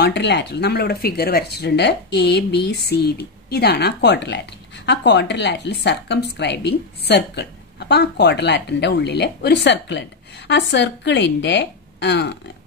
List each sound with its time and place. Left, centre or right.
0.0 s speech: left